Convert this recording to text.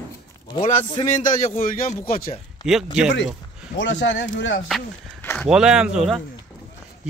Bolasi sementalga qo'yilgan buqacha. Yo'q, gap yo'q. Bolachani ham ko'ryapsizmi? Bola ham zo'r, ha.